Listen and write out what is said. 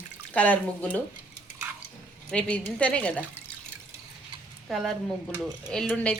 Colour ముగ్గులు. రేపు ఇది ఇంతనే కదా కలర్ ముగ్గులు. ఎల్లుండి.